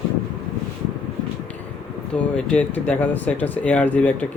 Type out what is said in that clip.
তো এটি একটি দেখা যাচ্ছে, এটা হচ্ছে ARGB একটা।